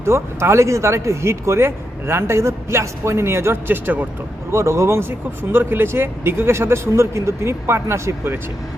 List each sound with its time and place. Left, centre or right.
0.0 s speech: right
4.5 s speech: right